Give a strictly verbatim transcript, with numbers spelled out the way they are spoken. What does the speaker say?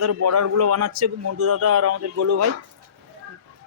বর্ডারগুলো বানাচ্ছে মন্টু দাদা আর আমাদের গোলু ভাই।